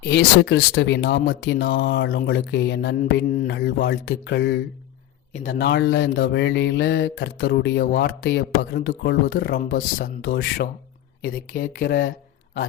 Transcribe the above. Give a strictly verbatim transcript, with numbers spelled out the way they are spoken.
இயேசு கிறிஸ்துவின் நாமத்தினால் உங்களுக்கு என் அன்பின் நல்வாழ்த்துக்கள். இந்த நாளில், இந்த வேளையில் கர்த்தருடைய வார்த்தையை பகிர்ந்து கொள்வது ரொம்ப சந்தோஷம். இதை கேட்கிற.